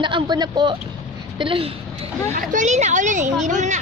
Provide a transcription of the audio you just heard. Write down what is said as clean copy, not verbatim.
Naambon na po. Actually, naulan eh. Hindi naman na.